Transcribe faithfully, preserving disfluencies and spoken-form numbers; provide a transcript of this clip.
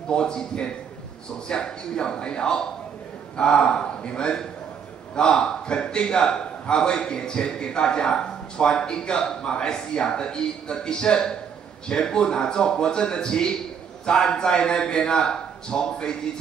多几天，首相又要来了，啊，你们啊，肯定的，他会给钱给大家穿一个马来西亚的衣的 T 恤，全部拿着国阵的旗，站在那边呢，从飞机。